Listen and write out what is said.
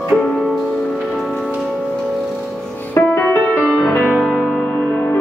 (no speech)